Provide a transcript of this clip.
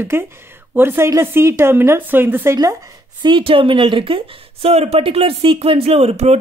இருக்குது. ஒரு சைடில் C terminal, so இந்த சைடில் சி டெர்மினல் இருக்குது. ஸோ ஒரு பர்டிகுலர் சீக்வன்ஸில் ஒரு.